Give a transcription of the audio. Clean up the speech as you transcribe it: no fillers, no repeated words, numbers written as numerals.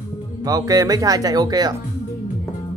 Và ok, mic 2 chạy ok ạ.